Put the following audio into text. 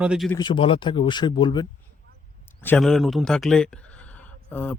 আপনাদের যদি কিছু বলার থাকে অবশ্যই বলবেন। চ্যানেলে নতুন থাকলে।